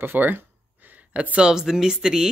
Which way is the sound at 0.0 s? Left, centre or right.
Right.